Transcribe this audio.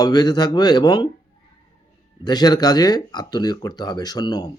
অবিবাহিত থাকবে এবং দেশের কাজে আত্মনিয়োগ করতে হবে। সৈন্য।